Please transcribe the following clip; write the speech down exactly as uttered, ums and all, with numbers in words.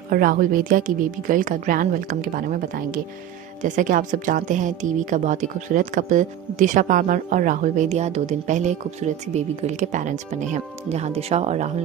और राहुल वैद्या की बेबी गर्ल का ग्रैंड welcome के बारे में बताएंगे। जैसा कि आप सब जानते हैं, टीवी का बहुत ही खूबसूरत कपल दिशा परमार और राहुल वैद्या दो दिन पहले खूबसूरत सी बेबी गर्ल के पेरेंट्स बने हैं, जहां दिशा और राहुल।